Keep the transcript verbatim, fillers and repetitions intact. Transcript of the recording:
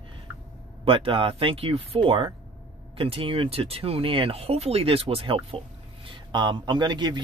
But, uh, thank you for continuing to tune in. Hopefully this was helpful. Um, I'm gonna give you